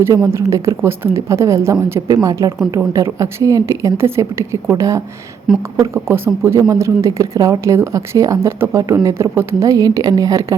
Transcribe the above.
పూజా మందిరం దగ్గరకు వస్తుంది, పద వెళ్దాం అని చెప్పి మాట్లాడుకుంటూ ఉంటారు. అక్షయ్ ఏంటి ఎంతసేపటికి కూడా ముక్కు పుడక కోసం పూజా మందిరం దగ్గరికి రావట్లేదు, అక్షయ్ అందరితో పాటు నిద్రపోతుందా ఏంటి అని హారిక.